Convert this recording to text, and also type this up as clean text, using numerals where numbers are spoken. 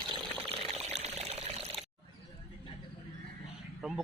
ரொம்ப.